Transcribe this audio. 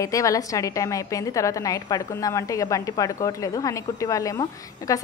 అయితే వాళ్ళ study time అయిపోయింది. తర్వాత నైట్ పడుకుందామంటే ఇక బంటి పడుకోవట్లేదు. హనీ కుట్టి వాళ్ళేమో ఇక.